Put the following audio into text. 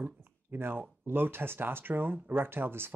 low testosterone, erectile dysfunction.